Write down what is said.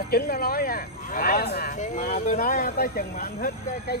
Chính nó nói nha. Mà tôi nói tới chừng mà anh hít cái.